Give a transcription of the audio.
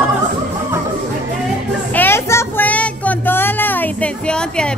Esa fue con toda la intención, tía, de